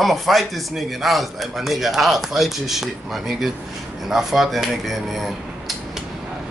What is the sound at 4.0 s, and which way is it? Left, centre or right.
Cutlery, centre.